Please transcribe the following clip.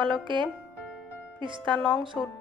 তোমালোকে পৃষ্ঠা নং।